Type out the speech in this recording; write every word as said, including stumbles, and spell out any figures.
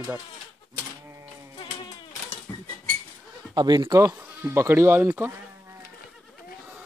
इधर। अब इनको बकरी वाले को।